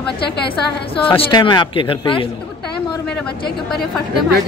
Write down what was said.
बच्चा कैसा है। सो फर्स्ट टाइम है आपके घर पे ये लोग? फर्स्ट टाइम और मेरे बच्चे के ऊपर ये फर्स्ट टाइम।